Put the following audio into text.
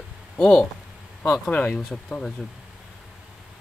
おお。あ、カメラが移動しちゃった。大丈夫。